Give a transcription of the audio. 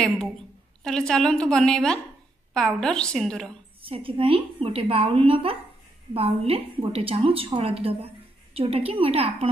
ଲେମ୍ବୁ। ତାହେଲେ ଚାଲନ୍ତୁ ବନେଇବା ପାଉଡ଼ର ସିନ୍ଦୁର। ସେଥିପାଇଁ ଗୋଟେ ବାଉଲ ନେବା, ବାଉଲରେ ଗୋଟେ ଚାମଚ ହଳଦୀ ଦେବା, ଯେଉଁଟାକି ମୁଁ ଏଇଟା ଆପଣ।